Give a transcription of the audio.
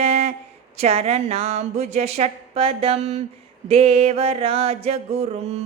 चरणाम्बुजषट्पदं देवराजगुरुं।